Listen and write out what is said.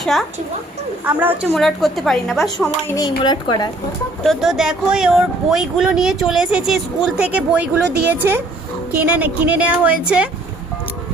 আমরা হচ্ছে মোলাট করতে পারি না বা সময় নেই মোলাট করার। তো তো দেখো ওর বইগুলো নিয়ে চলে এসেছে, স্কুল থেকে বইগুলো দিয়েছে, কিনে কিনে নেওয়া হয়েছে।